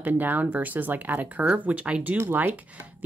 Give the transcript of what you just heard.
and down versus like at a curve, which I do like.